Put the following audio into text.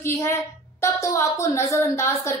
की है, तब तो वो आपको नजरअंदाज कर।